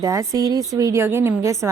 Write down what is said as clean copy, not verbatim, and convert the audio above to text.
Series ವಿಡಿಯೋಗೆ ನಿಮಗೆ.